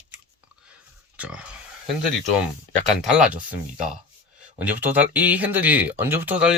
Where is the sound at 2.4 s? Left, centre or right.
Centre.